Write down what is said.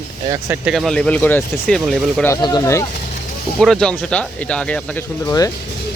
এক সাইড থেকে আমরা লেবেল করে আসতেছি এবং লেবেল করে আসার জন্যে উপরের যে অংশটা এটা আগে আপনাকে সুন্দরভাবে।